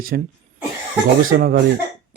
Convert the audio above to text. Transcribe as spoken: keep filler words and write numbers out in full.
গবেষণাগারে।